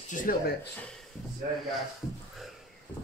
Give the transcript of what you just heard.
Just little bits. See you later, guys.